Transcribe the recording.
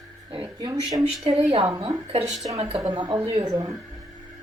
Evet, yumuşamış tereyağımı karıştırma kabına alıyorum.